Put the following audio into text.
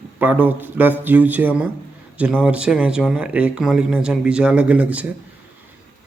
પાડો 10 જીવ છે આમાં, જનાવર છે વેચવાના. એક માલિકના છે અને બીજા અલગ અલગ છે.